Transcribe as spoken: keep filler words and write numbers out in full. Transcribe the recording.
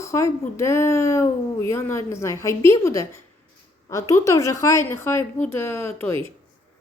Хай буде, я навіть не знаю, хай B буде. А тут вже хай нехай буде той.